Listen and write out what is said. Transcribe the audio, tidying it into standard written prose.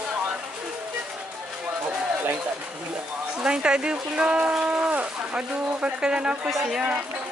Line tak ada pula. Line tak ada pula. Aduh, pakai line apa siap.